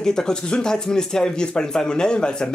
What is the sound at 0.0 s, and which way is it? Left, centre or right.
Speech, centre.